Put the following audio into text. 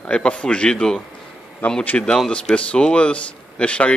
Aí para fugir da multidão das pessoas, deixaram.